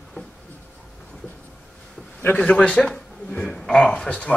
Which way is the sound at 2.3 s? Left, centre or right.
Centre.